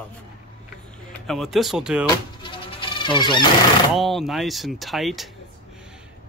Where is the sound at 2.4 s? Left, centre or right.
Centre.